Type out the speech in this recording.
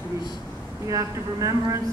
The act of remembrance.